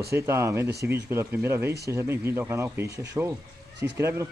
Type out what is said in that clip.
Você está vendo esse vídeo pela primeira vez, seja bem-vindo ao canal Peixe é Show. Se inscreve no